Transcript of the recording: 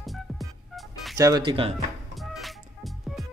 चायपत्ती कहाँ है?